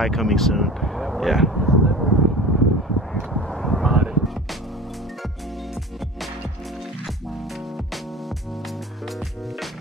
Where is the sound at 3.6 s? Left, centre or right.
Centre.